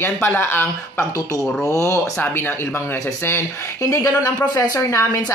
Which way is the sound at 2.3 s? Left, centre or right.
Left.